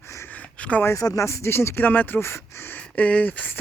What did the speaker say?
Szkoła jest od nas 10 km w